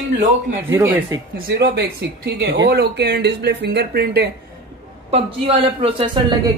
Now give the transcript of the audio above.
Lock में, zero basic, zero basic, ठीक है, all okay, display fingerprint है, पबजी वाला प्रोसेसर लगे।